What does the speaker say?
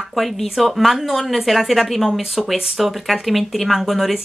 Acqua il viso, ma non se la sera prima ho messo questo, perché altrimenti rimangono residui.